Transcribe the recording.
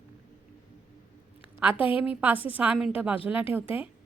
आता हे मी 5 ते 6 मिनटं बाजूला ठेवते.